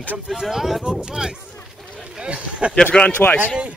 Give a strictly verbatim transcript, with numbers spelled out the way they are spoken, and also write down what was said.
Comfort zone level. Twice. You have to go round twice.